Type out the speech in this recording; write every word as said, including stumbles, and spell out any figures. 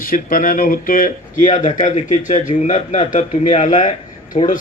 निश्चितपणानं होतोय की या धकाधकीच्या जीवनातनं आता तुम्ही आलाय थोडं.